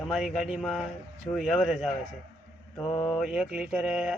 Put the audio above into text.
તમારી ગાડીમાં શું એવરેજ આવે છે? તો 1 લીટરે.